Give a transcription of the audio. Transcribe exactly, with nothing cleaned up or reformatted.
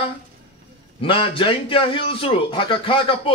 Na Jaintia Hills ru haka kha ka.